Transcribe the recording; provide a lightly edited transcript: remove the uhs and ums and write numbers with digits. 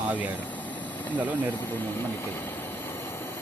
ஆவி ஆகிடும். இந்த அளவு நெருப்பு கொஞ்சம் கொஞ்சமாக நிற்குது.